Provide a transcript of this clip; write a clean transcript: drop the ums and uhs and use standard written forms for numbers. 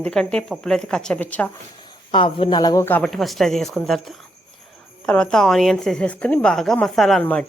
ఎందుకంటే పప్పులు అయితే కచ్చపిచ్చ అవి నలగవు కాబట్టి ఫస్ట్ అది వేసుకున్న తర్వాత ఆనియన్స్ వేసేసుకుని బాగా మసాలా అనమాట.